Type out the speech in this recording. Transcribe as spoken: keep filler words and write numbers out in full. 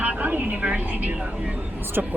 Dhaka University. Stop.